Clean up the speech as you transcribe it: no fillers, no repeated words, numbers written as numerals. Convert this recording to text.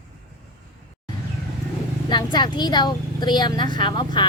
หลังจากที่เราเตรียมนะคะมะพร้